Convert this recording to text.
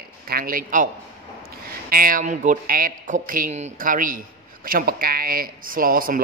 ខាងលេងអុក។ I'm good at cooking curry. ខ្ញុំពូកែស្លសម្ល។